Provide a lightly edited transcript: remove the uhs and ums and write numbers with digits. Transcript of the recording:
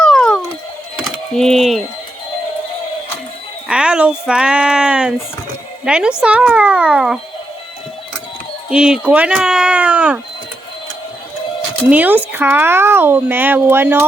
นี่ Elephant Dinosaur Iguana Milk cow แม่วัวน